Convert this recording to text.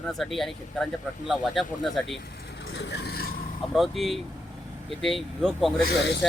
करण्यासाठी आणि शेतकऱ्यांच्या प्रश्नाला वाचा फोडण्यासाठी अमरावती येथे युवक काँग्रेस NSI.